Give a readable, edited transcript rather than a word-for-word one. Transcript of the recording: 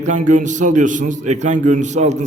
Ekran görüntüsü alıyorsunuz. Ekran görüntüsü aldığınız